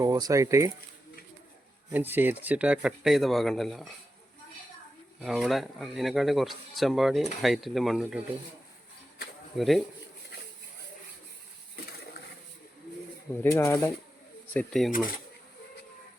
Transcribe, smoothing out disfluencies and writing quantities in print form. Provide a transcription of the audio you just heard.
ക്രോസായിട്ട് ഞാൻ ചെരിച്ചിട്ട് ആ കട്ട് ചെയ്ത ഭാഗം ഉണ്ടല്ലോ അവിടെ, അതിനെക്കാട്ടി കുറച്ചമ്പാടി ഹൈറ്റിൽ മണ്ണിട്ടിട്ട് ഒരു ഗാർഡൻ സെറ്റ് ചെയ്യുന്നു.